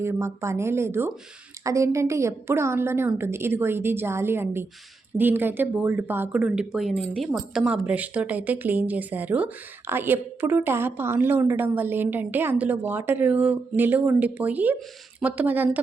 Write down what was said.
మాకు పనే లేదు. అదేంటంటే ఎప్పుడు ఆన్లోనే ఉంటుంది. ఇదిగో ఇది జాలి అండి. దీనికైతే బోల్డ్ పాకుడు ఉండిపోయి ఉన్నింది. మొత్తం ఆ బ్రష్ తోటి అయితే క్లీన్ చేశారు. ఎప్పుడు ట్యాప్ ఆన్లో ఉండడం వల్ల ఏంటంటే అందులో వాటరు నిలువ ఉండిపోయి మొత్తం అదంతా.